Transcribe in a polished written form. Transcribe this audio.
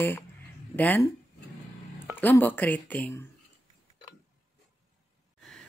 dan lombok keriting.